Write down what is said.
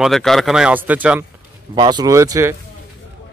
আমাদের কারখানায় আসতে চান, বাস রয়েছে।